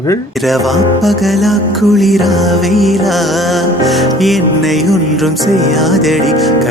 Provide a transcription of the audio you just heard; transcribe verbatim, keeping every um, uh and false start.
இரவா பகலா குளிரா வெயிலா என்னை ஒன்றும் செய்யாதடி.